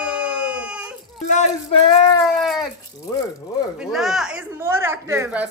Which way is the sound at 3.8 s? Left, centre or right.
Centre.